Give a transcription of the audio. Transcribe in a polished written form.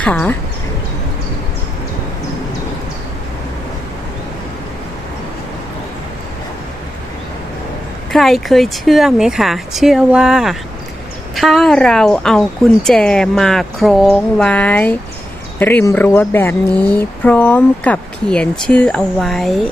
คะ ใครเคยเชื่อไหมคะ เชื่อว่า ถ้าเราเอากุญแจมาคล้องไว้ ริมรั้วแบบนี้พร้อมกับเขียนชื่อเอาไว้